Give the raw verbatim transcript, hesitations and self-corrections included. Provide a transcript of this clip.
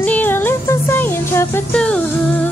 Need a lift for saying trouble through.